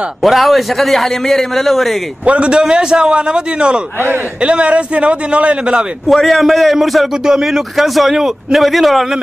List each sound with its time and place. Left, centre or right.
0.2 s a man's voice: centre
2.2 s a man's voice: right
6.0 s a man's voice: centre